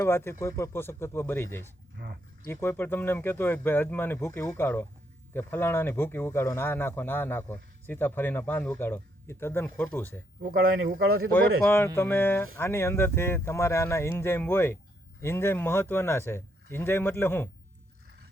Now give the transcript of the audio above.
દવાથી કોઈ પણ પોષક તત્વ બળી જાય છે. એ કોઈ પણ તમને એમ કહેતો હોય કે ભાઈ અજમાની ભૂકી ઉકાળો કે ફલાણાની ભૂકી ઉકાળો ને આ નાખો ને આ નાખો, સીતાફળીના પાન ઉકાળો, એ તદ્દન ખોટું છે. ઉકાળો એની ઉકાળોથી તો બળે જ. કોઈ પણ તમે આની અંદરથી તમારે આના એન્ઝાઇમ હોય, એન્ઝાઇમ મહત્વના છે. એન્ઝાઇમ એટલે શું?